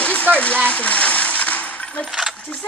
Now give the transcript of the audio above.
Just start laughing at us. Like, does